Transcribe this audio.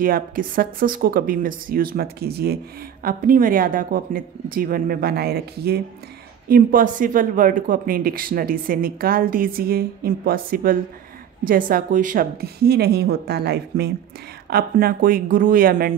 आपकी सक्सेस को कभी मिसयूज़ मत कीजिए। अपनी मर्यादा को अपने जीवन में बनाए रखिए। इम्पॉसिबल वर्ड को अपनी डिक्शनरी से निकाल दीजिए। इम्पॉसिबल जैसा कोई शब्द ही नहीं होता लाइफ में। अपना कोई गुरु या।